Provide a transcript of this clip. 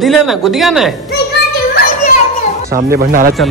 लेना, गोदी आना है। सामने भंडारा चल।